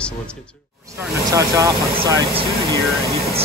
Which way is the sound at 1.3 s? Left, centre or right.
Centre.